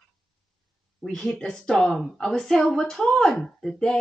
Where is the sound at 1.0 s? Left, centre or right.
Centre.